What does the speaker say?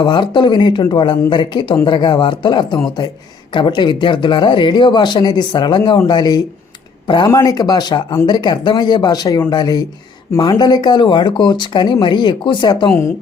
వార్తలు వినేటువంటి వాళ్ళందరికీ తొందరగా వార్తలు అర్థమవుతాయి. కాబట్టి విద్యార్థులారా, రేడియో భాష అనేది సరళంగా ఉండాలి, ప్రామాణిక భాష, అందరికీ అర్థమయ్యే భాష అయి ఉండాలి. మాండలికాలు వాడుకోవచ్చు, కానీ మరీ ఎక్కువ శాతం.